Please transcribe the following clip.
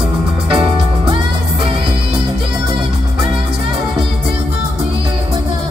Well, I see you doing what I try to do for me with a.